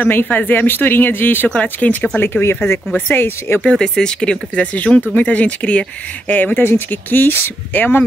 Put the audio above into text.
Também fazer a misturinha de chocolate quente que eu falei que eu ia fazer com vocês. Eu perguntei se vocês queriam que eu fizesse junto, muita gente queria, muita gente que quis. É uma